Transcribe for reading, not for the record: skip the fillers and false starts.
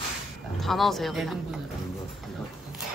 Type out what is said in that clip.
다 넣으세요, 그냥. 4등분으로.